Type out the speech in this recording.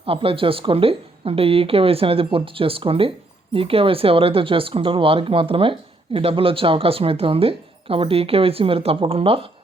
Apply చేసుకోండి. అంటే eKYC అనేది పూర్తి చేసుకోండి. ఈకేవైసీ ఎవరైతే చేసుకుంటారో వారికి మాత్రమే ఈ డబ్బులు వచ్చే అవకాశం అయితే ఉంది. కాబట్టి ఈకేవైసీ మీరు తప్పకుండా.